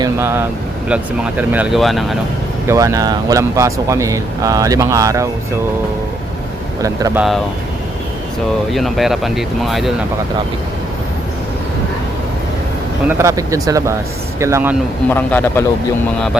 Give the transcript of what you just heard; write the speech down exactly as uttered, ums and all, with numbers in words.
Mag-vlog sa mga terminal gawa ng ano, gawa ng walang pasok kami, ah, limang araw. So walang trabaho. So yun ang pahirapan dito mga idol, napaka-traffic. Pag na-traffic dyan sa labas, kailangan umarangkada pa loob yung mga.